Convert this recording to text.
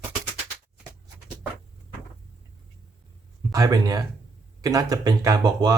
ไพ่ใบเนี้ย ก็น่าจะเป็นการบอกว่า